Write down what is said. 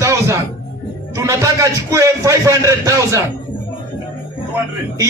Tunataka achukue 500,000.